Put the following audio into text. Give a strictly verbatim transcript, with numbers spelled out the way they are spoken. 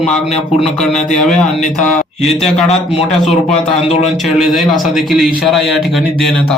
मागण्या पूर्ण करण्यात याव्या, अन्यथा येत्या काळात मोठ्या स्वरूपात आंदोलन छेडले जाईल, असा देखील इशारा या ठिकाणी देण्यात आला.